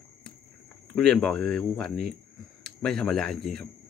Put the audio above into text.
ทุเรียนบอกเลยผู้พันนี้ ไม่ธรรมดาจริงๆครับ